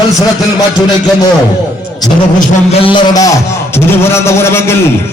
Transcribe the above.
മത്സരത്തിൽ മാറ്റുരയ്ക്കുന്നു. ചെറുപുഷ്പം വെള്ളറട തിരുവനന്തപുരമെങ്കിൽ.